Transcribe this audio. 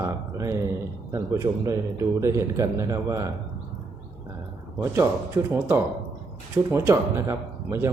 ากให้ท่านผู้ชมได้ดูได้เห็นกันนะครับว่า หัวเจาะชุดหัวตอกชุดหัวเจาะนะครับไม่ใช่